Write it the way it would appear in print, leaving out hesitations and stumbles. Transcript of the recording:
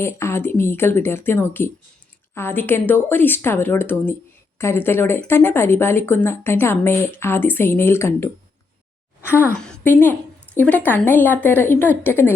ആദി മിഴികൾ വിടർത്തി നോക്കി. ആദിക്കെന്തോ ഒരിഷ്ടം അവരോട് തോന്നി. കരുതലോടെ തന്നെ പരിപാലിക്കുന്ന തന്റെ അമ്മയെ ആദി സൈനയിൽ കണ്ടു. ഹാ, പിന്നെ ഇവിടെ കണ്ണയില്ലാത്തവർ ഇവിടെ ഒറ്റയ്ക്ക്.